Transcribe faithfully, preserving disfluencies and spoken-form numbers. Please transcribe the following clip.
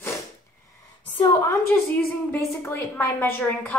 So I'm just using basically my measuring cup.